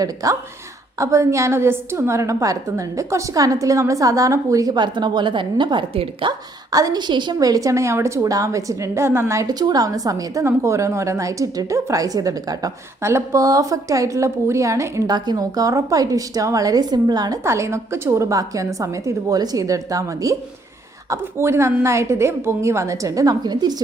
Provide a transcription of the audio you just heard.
എടുക്കാം. അപ്പോൾ ഞാൻ ജസ്റ്റ് ഒന്നൊരെണ്ണം പരത്തുന്നുണ്ട്. കുറച്ച് കനത്തിൽ നമ്മൾ സാധാരണ പൂരിക്ക് പരത്തണ പോലെ തന്നെ പരത്തിയെടുക്കുക. അതിനുശേഷം വെളിച്ചെണ്ണ ഞാൻ അവിടെ ചൂടാകാൻ വെച്ചിട്ടുണ്ട്. അത് നന്നായിട്ട് ചൂടാവുന്ന സമയത്ത് നമുക്ക് ഓരോന്നോരോന്നായിട്ട് ഇട്ടിട്ട് ഫ്രൈ ചെയ്തെടുക്കാം കേട്ടോ. നല്ല പെർഫെക്റ്റ് ആയിട്ടുള്ള പൂരിയാണ്, ഉണ്ടാക്കി നോക്കുക, ഉറപ്പായിട്ടും ഇഷ്ടമാവും. വളരെ സിമ്പിളാണ്. തലേന്നൊക്കെ ചോറ് ബാക്കി വന്ന സമയത്ത് ഇതുപോലെ ചെയ്തെടുത്താൽ മതി. അപ്പോൾ പൂരി നന്നായിട്ട് ഇതേ പൊങ്ങി വന്നിട്ടുണ്ട്. നമുക്കിനി തിരിച്ചു